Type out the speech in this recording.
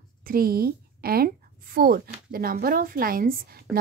3 and 4. The number of lines.